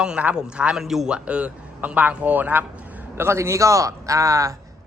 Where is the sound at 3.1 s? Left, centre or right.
Right.